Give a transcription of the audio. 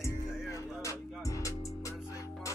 Everybody. Yeah, you got it.